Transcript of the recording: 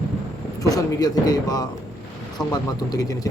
Social media থেকে বা সংবাদ মাধ্যম থেকে জেনেছেন।